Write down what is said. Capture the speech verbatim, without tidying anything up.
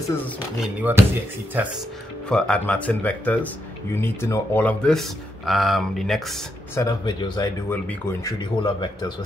This is mainly what C X E tests for Add Maths and vectors. You need to know all of this. Um, the next set of videos I do will be going through the whole of vectors for